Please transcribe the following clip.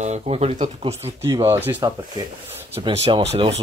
Come qualità costruttiva ci sta, perché se pensiamo, se devo